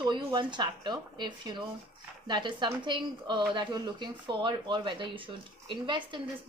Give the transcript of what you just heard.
Show you one chapter if you know that is something that you're looking for, or whether you should invest in this.